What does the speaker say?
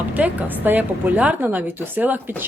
Аптека стає популярна навіть у селах під.